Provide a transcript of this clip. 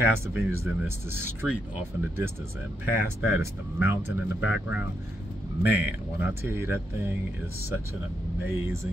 Past the vineyards, then there's the street off in the distance, and past that is the mountain in the background. Man, when I tell you that thing is such an amazing